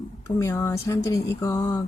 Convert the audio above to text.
보면 사람들은 이거.